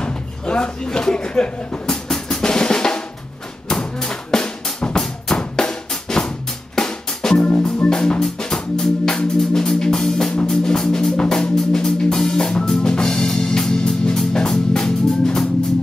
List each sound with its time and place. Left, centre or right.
0.0 s a sound: left
2.2 s drum: centre
7.9 s music: centre